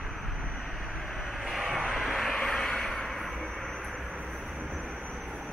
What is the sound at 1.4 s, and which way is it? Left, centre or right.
Vehicle, centre.